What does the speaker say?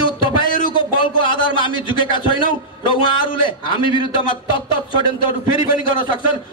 तपाईँहरूको बलको आधारमा हामी झुकेका छैनौँ र उहाँहरूले हामी विरुद्धमा तत्त षड्यन्त्रहरू फेरि पनि गर्न सक्छन्।